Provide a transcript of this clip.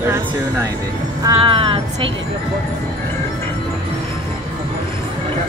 32.90. Take it.